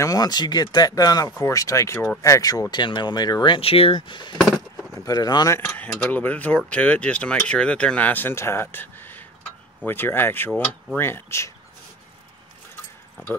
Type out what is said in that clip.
And once you get that done, of course, take your actual 10mm wrench here and put it on it and put a little bit of torque to it just to make sure that they're nice and tight with your actual wrench. I put